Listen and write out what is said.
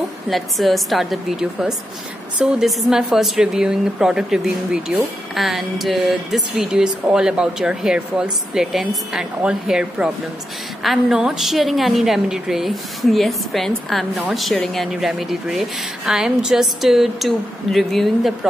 Let's start the video first. So this is my first product reviewing video, and this video is all about your hair fall, split ends and all hair problems. I'm not sharing any remedy today. Yes friends, I'm not sharing any remedy today. I am just to reviewing the